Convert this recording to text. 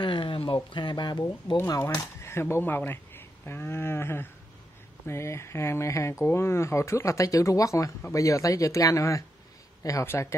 1 2 3 4, 4 màu ha. 4 màu này. Đó. Này, hàng này hàng của hồi trước là thấy chữ Trung Quốc mà bây giờ thấy chữ tiếng Anh rồi ha. Đây hộp xài.